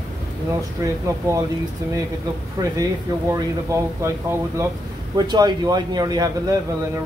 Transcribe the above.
You know, straighten up all these to make it look pretty if you're worried about like how it looks, which I do. I'd nearly have a level in a